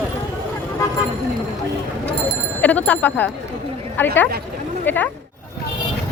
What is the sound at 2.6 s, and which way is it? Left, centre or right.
Speech, centre.